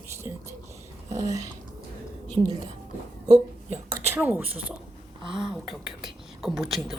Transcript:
아, 힘들다. 어? 야, 카차런 거 없었어? 아, 오케이, 오케이, 오케이. 그건 못 찍는다.